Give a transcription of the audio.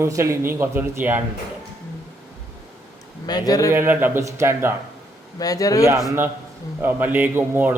ന്യൂസിൽ ഇനിയും കുറച്ചുകൂടി ചെയ്യാനുണ്ട്. മേജർ എല്ലാം ഡബിൾ സ്റ്റാൻഡാണ്. മേജർ പുള്ളി അന്ന് മല്ലികയ്ക്ക് ഉമ്മ.